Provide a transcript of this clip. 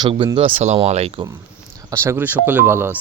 দর্শকবৃন্দ, আসসালামু আলাইকুম। আশা করি সকলে ভালো আছেন।